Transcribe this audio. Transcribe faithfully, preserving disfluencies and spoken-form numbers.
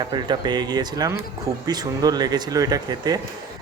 অ্যাপেলটা পেয়ে গিয়েছিলাম। খুবই সুন্দর লেগেছিলো এটা খেতে।